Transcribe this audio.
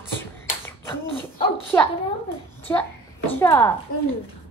Cha. Cha. Cha.